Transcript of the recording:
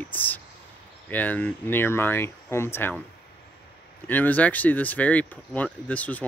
And near my hometown. And it was actually this was